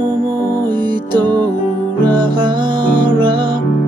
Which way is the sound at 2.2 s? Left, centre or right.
Centre.